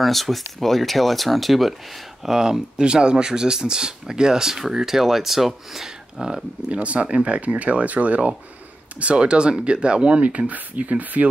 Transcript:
With, well, your taillights are on too, but there's not as much resistance, I guess, for your taillights. So, you know, it's not impacting your taillights really at all. So it doesn't get that warm. You can feel